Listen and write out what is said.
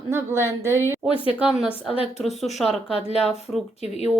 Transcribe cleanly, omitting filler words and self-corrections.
На блендері. Ось яка в нас електросушарка для фруктів і